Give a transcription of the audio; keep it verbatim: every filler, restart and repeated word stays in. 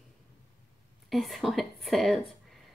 Is what it says.